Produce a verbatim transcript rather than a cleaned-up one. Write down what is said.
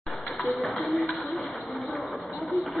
They were sending potential of every.